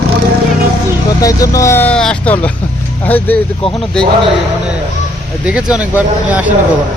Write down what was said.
তো তাই জন্য আসতে হলো। আমি কখনো দেখিনি, মানে দেখেছি অনেকবার, আমি আসিনি কখনো।